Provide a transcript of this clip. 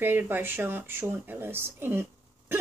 Created by Sean Ellis in.